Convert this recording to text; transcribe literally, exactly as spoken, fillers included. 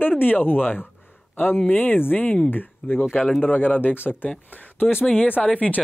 दिया हुआ है, अमेजिंग। देखो कैलेंडर वगैरह देख सकते हैं। तो इसमें ये सारे फीचर।